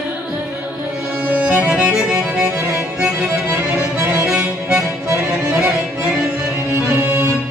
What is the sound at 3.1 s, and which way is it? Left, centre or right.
Music, right.